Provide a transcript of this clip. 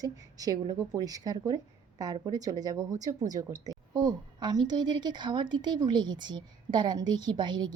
সেগুলোকে পরিষ্কার করে তারপরে চলে যাব হচ্ছে পুজো করতে। ও, আমি তো এদেরকে খাবার দিতেই ভুলে গেছি, দাঁড়ান দেখি বাইরে।